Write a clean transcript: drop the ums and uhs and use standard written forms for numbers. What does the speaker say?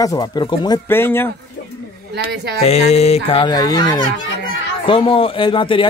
Caso va, pero como es peña, cabe ahí, miren. Como el material.